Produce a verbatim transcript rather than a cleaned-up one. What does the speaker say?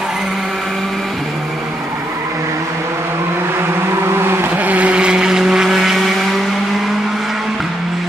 (no speech)